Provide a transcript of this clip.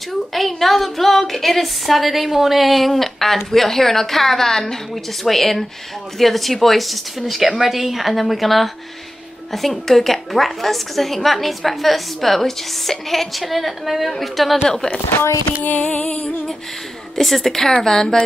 To another vlog. It is Saturday morning and we are here in our caravan. We're just waiting for the other two boys just to finish getting ready, and then we're gonna, I think, go get breakfast because I think Matt needs breakfast. But we're just sitting here chilling at the moment. We've done a little bit of tidying. This is the caravan, by